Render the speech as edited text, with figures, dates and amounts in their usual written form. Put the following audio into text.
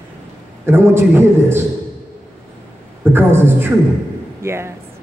And I want you to hear this because it's true. Yes.